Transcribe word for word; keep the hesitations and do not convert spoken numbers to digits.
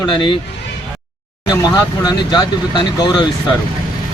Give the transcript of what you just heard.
అని మహాత్ముడని, జాతిపితని గౌరవిస్తారు.